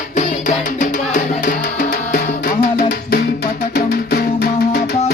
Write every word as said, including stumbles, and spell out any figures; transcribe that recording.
మహాలక్ష్మి పథకంతో మహాభాగ్య.